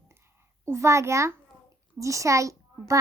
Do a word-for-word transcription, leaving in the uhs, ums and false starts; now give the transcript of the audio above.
Uwaga! Dzisiaj.